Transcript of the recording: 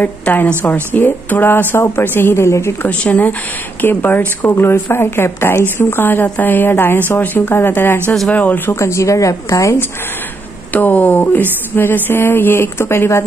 Dinosaurs. ये थोड़ा सा ऊपर से ही रिलेटेड क्वेश्चन है कि बर्ड्स को ग्लोरीफाइड रेप्टाइल्स क्यों कहा जाता है या डायनासोर्स क्यों कहा जाता है। Dinosaurs were also considered reptiles, तो इस वजह से ये एक तो पहली बात।